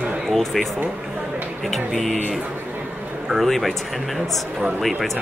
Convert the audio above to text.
Old Faithful, it can be early by 10 minutes or late by 10